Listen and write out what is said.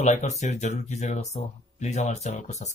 Like और share जरूर कीजिएगा दोस्तों। प्लीज हमारे चैनल को सब्सक्राइब।